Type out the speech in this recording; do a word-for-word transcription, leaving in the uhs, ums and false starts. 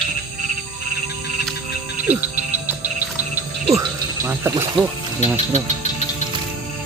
Uh, uh, mantap Mas Bro. Ya Mas Bro.